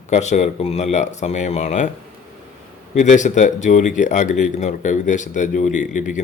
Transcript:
കർഷകർക്കും നല്ല സമയമാണ്. വിദേശത്ത് ജോലിക്ക് ആഗ്രഹിക്കുന്നവർക്ക് വിദേശത്ത് ജോലി ലഭിക്കും.